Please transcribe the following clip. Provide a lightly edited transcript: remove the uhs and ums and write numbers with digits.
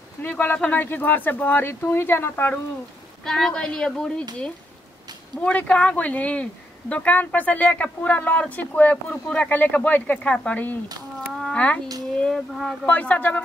निकलत नहीं कि घर से बाहर, तू ही जाना तारू। कहाँ गइली है बूढ़ी जी? बूढ़ी कहाँ गइली? दुकान पर से लेके पूरा लरछी कुरकुरा के लेके बैठ के खा तड़ी। हैं? ये भगवान। पैसा जब।